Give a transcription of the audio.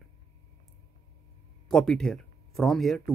Copy it here, from here to